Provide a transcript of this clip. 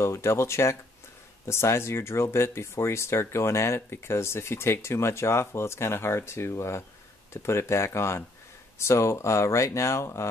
So double check the size of your drill bit before you start going at it, because if you take too much off, well, it's kind of hard to put it back on. So right now,